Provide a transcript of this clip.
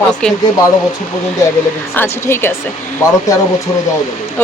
5 থেকে 12 বছর পর্যন্ত অ্যাভেলেবল। আচ্ছা ঠিক আছে, 12-13 বছরও দেওয়া যাবে।